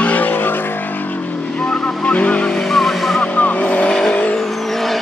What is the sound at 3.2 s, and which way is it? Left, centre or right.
Vehicle, left.